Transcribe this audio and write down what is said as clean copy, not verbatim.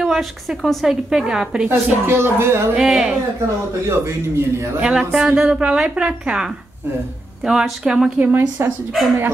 Eu acho que você consegue pegar a pretinha. Essa aqui, ela veio, ela é aquela outra ali, ó, veio em mim ali. Ela tá andando pra lá e pra cá. É. Então, acho que é uma que é mais fácil de comer.